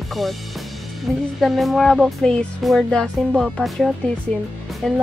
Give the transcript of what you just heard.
Court. This is the memorable place where the symbol of patriotism and